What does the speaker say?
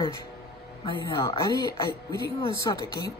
Right now, we didn't even start the game.